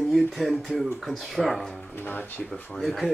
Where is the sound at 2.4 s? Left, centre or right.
Centre.